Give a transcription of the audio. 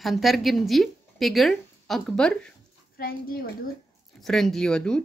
هنترجم دي bigger أكبر. Friendly ودود. Friendly ودود.